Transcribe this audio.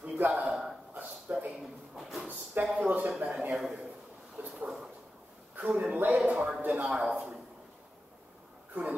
We've got a speculative metanarrative that's perfect. Kuhn and Lyotard deny all three. Kuhn and